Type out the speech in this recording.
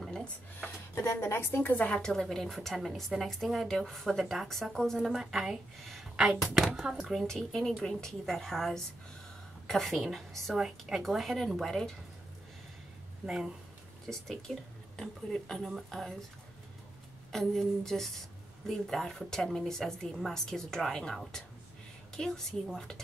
Minutes. But then the next thing, because I have to leave it in for 10 minutes, the next thing I do for the dark circles under my eye, I don't have green tea, any green tea that has caffeine. So I go ahead and wet it, and then just take it and put it under my eyes, and then just leave that for 10 minutes as the mask is drying out. Okay, I'll see you after.